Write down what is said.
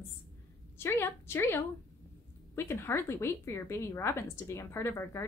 Cheery up, cheerio! We can hardly wait for your baby robins to become part of our garden.